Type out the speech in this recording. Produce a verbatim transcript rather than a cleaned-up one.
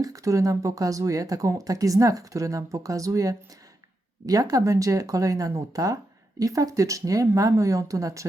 Który nam pokazuje, taką, taki znak, który nam pokazuje, jaka będzie kolejna nuta, i faktycznie mamy ją tu na.